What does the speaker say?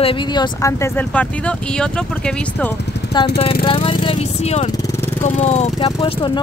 De vídeos antes del partido y otro porque he visto tanto en Real Madrid Televisión como que ha puesto.